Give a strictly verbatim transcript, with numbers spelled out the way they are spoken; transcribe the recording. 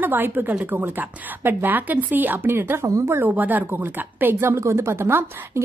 வாய்ப்புகள் இருக்கு உங்களுக்கு. பட் வேகன்சி அப்படின்னு எடுத்தா ரொம்ப லோவாக தான் இருக்கும் உங்களுக்கு. இப்போ எக்ஸாம்பிளுக்கு வந்து பார்த்தோம்னா நீங்கள்.